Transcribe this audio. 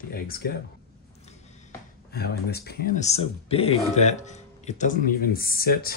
The eggs go. Oh, and this pan is so big that it doesn't even sit.